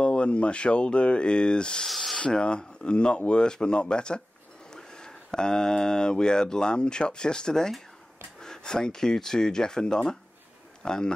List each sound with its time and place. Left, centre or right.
0.0 s speech: left
1.9 s rub: centre
2.1 s a man's voice: centre